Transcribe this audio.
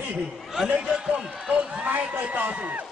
អានេះយើងកុំកូនខ្មែរត្រូវតស៊ូ។